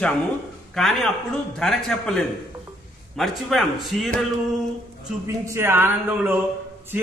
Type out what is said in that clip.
కానీ అప్పుడు ధర చెప్పలేదు, మర్చిపోయాం. చీరలు చూపించే ఆనందంలో.